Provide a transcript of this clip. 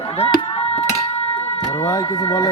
বড় ভাই কিছু বলে।